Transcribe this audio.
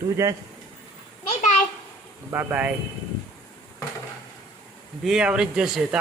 તું જાય. Bye bye. Bye bye. બે આવરી જ જશે.